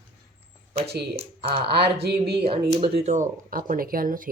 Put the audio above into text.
પછી આ RGB અને એ બધું તો આપણને ખ્યાલ નથી.